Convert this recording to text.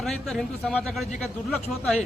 नाही तर हिंदू समाजाकडे जे काही दुर्लक्ष होत आहे.